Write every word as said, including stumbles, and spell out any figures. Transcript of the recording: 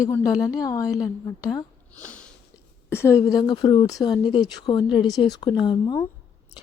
ఉండాలని ఆయిల్ అనమాట. సో ఈ విధంగా ఫ్రూట్స్ అన్నీ తెచ్చుకొని రెడీ చేసుకున్నాము.